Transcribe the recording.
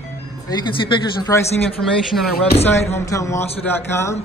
Now you can see pictures and pricing information on our website, hometownwausau.com.